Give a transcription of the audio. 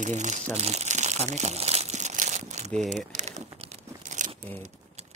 電車3日目かな。で、